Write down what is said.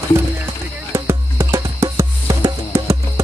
(no speech)